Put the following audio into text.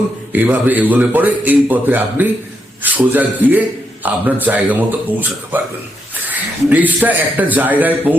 এভাবে এগোলে পরে এই পথে আপনি সোজা গিয়ে আপনার জায়গা মতো পৌঁছাতে পারবেন। দেশটা একটা জায়গায়।